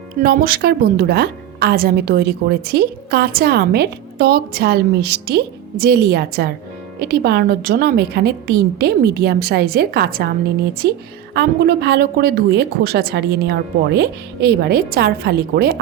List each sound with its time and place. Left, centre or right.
0.2 s a woman's voice: right